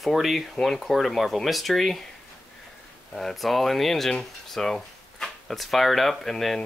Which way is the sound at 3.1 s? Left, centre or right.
Centre.